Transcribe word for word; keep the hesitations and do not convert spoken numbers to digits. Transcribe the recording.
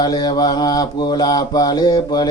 ริวหาปุราปะริปุเร